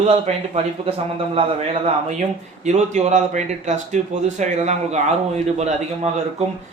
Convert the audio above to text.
20வது point படிப்புக்கு சம்மந்தம் இல்லாத வேலை தான் அமையும். 21வது பாயிண்ட் ட்ரஸ்ட்டு பொது சேவையிலலாம் உங்களுக்கு ஆர்வம் ஈடுபாடு அதிகமாக இருக்கும்.